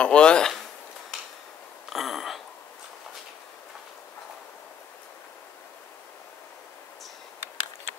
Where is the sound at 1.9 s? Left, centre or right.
Centre.